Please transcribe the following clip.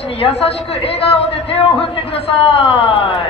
に優しく笑顔で手を振ってください。